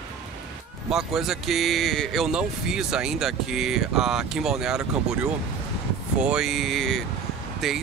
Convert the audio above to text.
Uma coisa que eu não fiz ainda aqui em Balneário Camboriú foi ter